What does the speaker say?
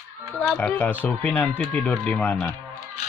Kakak Sufi nanti tidur di mana?